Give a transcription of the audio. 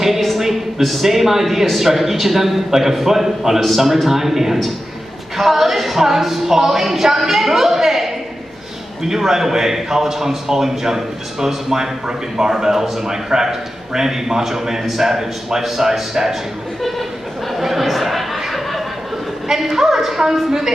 Simultaneously, the same idea struck each of them like a foot on a summertime ant. College hunks hauling junk and moving. We knew right away College Hunks Hauling Junk could dispose of my broken barbells and my cracked Randy Macho Man Savage life-size statue. And College Hunks Moving.